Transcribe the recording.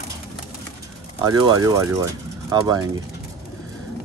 आ जाओ आ जाओ आ जाओ, अब आएंगे।